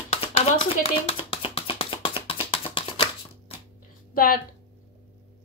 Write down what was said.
I'm also getting that